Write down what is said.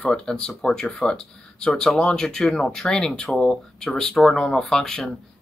Foot and support your foot. So it's a longitudinal training tool to restore normal function.